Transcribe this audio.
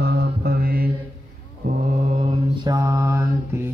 भवेत्। ॐ शान्ति।